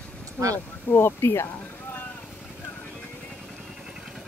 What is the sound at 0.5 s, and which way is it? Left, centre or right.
Speech, left.